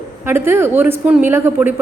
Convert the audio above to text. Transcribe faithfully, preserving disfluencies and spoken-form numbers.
அடுத்து ஒரு ஸ்பூன் மிளகு பொடி.